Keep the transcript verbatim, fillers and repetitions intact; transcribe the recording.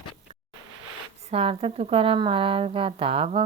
सार्थ तुकाराम महाराज गाथा.